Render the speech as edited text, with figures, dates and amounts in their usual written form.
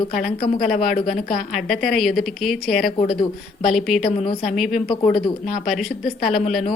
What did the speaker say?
కళంకము గలవాడు గనుక అడ్డతెర ఎదుటికి చేరకూడదు, బలిపీఠమును సమీపింపకూడదు, నా పరిశుద్ధ స్థలములను.